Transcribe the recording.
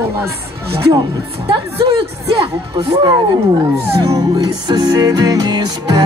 Ждем. Танцуют все. Поставим всю, и соседи не спят.